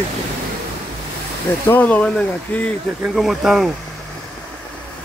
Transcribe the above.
De todo venden aquí. Chequen cómo están.